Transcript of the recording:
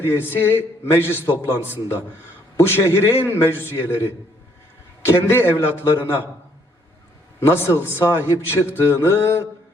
Belediyesi meclis toplantısında bu şehrin meclis üyeleri kendi evlatlarına nasıl sahip çıktığını.